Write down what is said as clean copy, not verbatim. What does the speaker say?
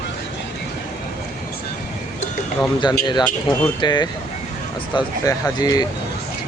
রমজানের আগ মুহূর্তে আস্তে আস্তে হাজি।